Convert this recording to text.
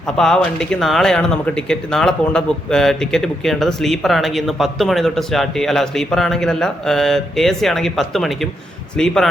അപ്പോൾ ആ വണ്ടിക്ക് നാളെയാണ് നമുക്ക് ടിക്കറ്റ്, നാളെ പോകേണ്ട ടിക്കറ്റ് ബുക്ക് ചെയ്യേണ്ടത്. സ്ലീപ്പർ ആണെങ്കിൽ ഇന്ന് 10 മണി തൊട്ട് സ്റ്റാർട്ട് ചെയ്യുക, അല്ല സ്ലീപ്പർ ആണെങ്കിലല്ല, AC ആണെങ്കിൽ 10 മണിക്കും സ്ലീപ്പർ.